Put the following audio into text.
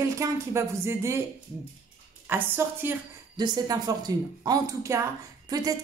Quelqu'un qui va vous aider à sortir de cette infortune. En tout cas, peut-être.